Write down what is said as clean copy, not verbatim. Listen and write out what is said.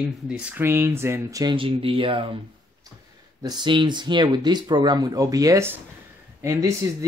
The screens and changing the scenes here with this program with OBS. And this is